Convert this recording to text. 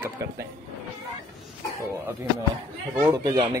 करते हैं। तो अभी मैं रोड पे जाने।